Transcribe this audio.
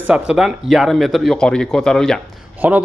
Sathidan yarim metr yuqoriga ko'tarilgan. Xonadon.